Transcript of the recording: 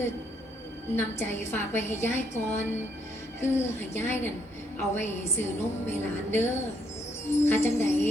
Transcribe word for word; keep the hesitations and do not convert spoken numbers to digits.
นำใจฝากไว้ให้ยายก่อน คือให้ยายนั่นเอาไว้ซื้อนมให้หลานเด้อ หาจังใด